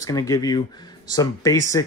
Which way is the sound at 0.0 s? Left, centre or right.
Centre.